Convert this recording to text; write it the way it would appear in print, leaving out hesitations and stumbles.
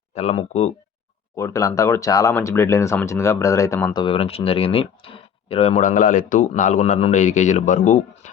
తెల్ల ముక్కు, కోడిపిల్ల అంతా కూడా చాలా మంచి బ్లడ్ లైన్కి సంబంధించిందిగా బ్రదర్ అయితే మనతో వివరించడం జరిగింది. 23 అంగుళాల ఎత్తు, 4.5 నుండి 5 కేజీల బరువు.